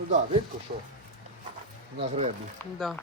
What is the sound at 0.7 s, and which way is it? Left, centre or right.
Speech, right.